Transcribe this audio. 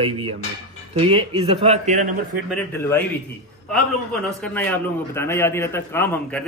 हुई है हमने। तो ये इस दफ़ा 13 नंबर फीड मैंने डलवाई हुई थी। तो आप लोगों को अनाउंस करना या आप लोगों को बताना याद नहीं रहता, काम हम कर।